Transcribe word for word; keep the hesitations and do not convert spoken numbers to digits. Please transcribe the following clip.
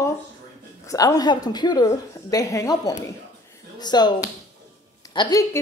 'Cause I don't have a computer, they hang up on me. So I did get